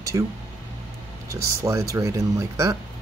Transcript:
2. Just slides right in like that.